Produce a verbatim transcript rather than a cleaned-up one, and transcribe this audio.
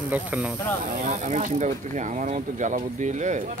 আমি চিন্তা করতেছি আমার মতো জ্বালাবুদ্ধি হলে।